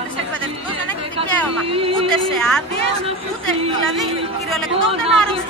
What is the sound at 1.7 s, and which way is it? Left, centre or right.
Speech, centre.